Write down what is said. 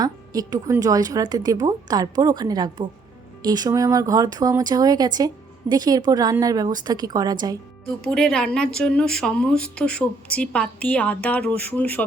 একটুক্ষণ জল ঝরাতে দেবো, তারপর ওখানে রাখবো। এই সময় আমার ঘর ধোয়া মোছা হয়ে গেছে, দেখি এরপর রান্নার ব্যবস্থা কি করা যায়। দুপুরে রান্নার জন্য সমস্ত সবজি পাতি, আদা রসুন সব।